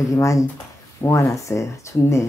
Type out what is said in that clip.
여기 많이 모아놨어요. 좋네요.